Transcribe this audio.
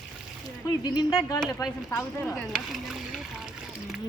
ఇది నిండా గాల్లో పాయసం తాగుతారు.